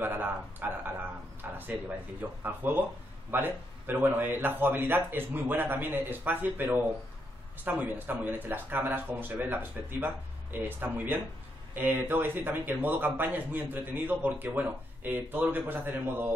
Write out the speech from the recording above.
A la serie, va a decir yo, al juego, ¿vale? Pero bueno, la jugabilidad es muy buena también, es fácil, pero está muy bien, está muy bien. Las cámaras, cómo se ve, la perspectiva, está muy bien. Tengo que decir también que el modo campaña es muy entretenido porque, bueno, todo lo que puedes hacer en modo